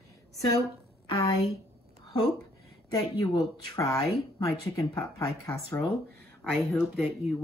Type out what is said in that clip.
So I hope that you will try my chicken pot pie casserole. I hope that you